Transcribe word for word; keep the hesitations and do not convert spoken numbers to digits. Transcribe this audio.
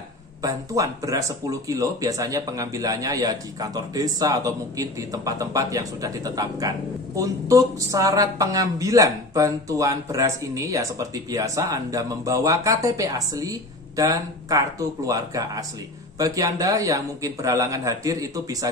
Bantuan beras sepuluh kilo biasanya pengambilannya ya di kantor desa atau mungkin di tempat-tempat yang sudah ditetapkan. Untuk syarat pengambilan bantuan beras ini ya seperti biasa, Anda membawa K T P asli dan kartu keluarga asli. Bagi Anda yang mungkin berhalangan hadir itu bisa